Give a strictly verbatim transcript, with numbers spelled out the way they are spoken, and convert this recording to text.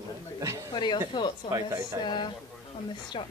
What are your thoughts on this uh, on this structure?